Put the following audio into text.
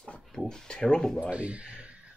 book, terrible writing.